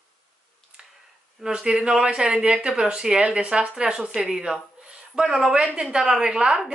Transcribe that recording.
No lo vais a ver en directo, pero sí, el desastre ha sucedido. Bueno, lo voy a intentar arreglar.